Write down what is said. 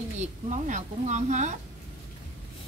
Việt món nào cũng ngon hết.